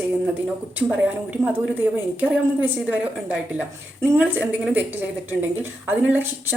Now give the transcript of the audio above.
ചെയ്യുന്നതിനോ കുറ്റം പറയാനോ ഒരു മതവും ഒരു ദൈവം എനിക്കറിയാവുന്നത് വെച്ച് ഇതുവരെ ഉണ്ടായിട്ടില്ല. നിങ്ങൾ എന്തെങ്കിലും തെറ്റ് ചെയ്തിട്ടുണ്ടെങ്കിൽ അതിനുള്ള ശിക്ഷ.